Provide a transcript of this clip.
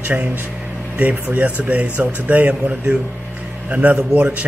Change day before yesterday. So today I'm going to do another water change.